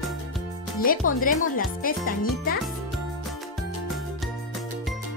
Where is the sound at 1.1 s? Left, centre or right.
Left.